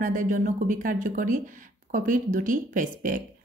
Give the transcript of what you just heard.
আপনাদের জন্য খুবই কার্যকরী কফির দুটি ফেস প্যাক।